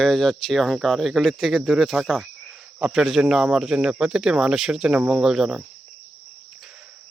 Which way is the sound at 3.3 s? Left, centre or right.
Right.